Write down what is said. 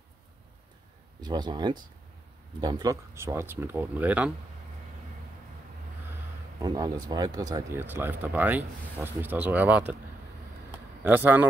Ich weiß nur eins, Dampflok, schwarz mit roten Rädern. Und alles weitere seid ihr jetzt live dabei, was mich da so erwartet. Erster Eindruck.